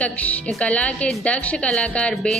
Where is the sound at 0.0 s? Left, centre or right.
Left.